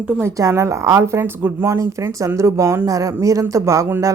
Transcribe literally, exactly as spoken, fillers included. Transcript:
To my channel all friends, good morning friends. అందరూ బాగున్నారా? మీరంతా బాగుండాలి.